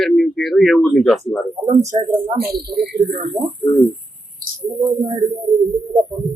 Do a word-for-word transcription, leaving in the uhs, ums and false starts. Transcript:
మీ పేరు, ఏ ఊరు నుంచి వస్తున్నారు? అల్లం శేఖరన్న, మాది కొర్లపూడి గ్రామం. ఉమ్. చంద్రబాబు నాయుడు గారు రెండు వేల పంతొమ్మిది.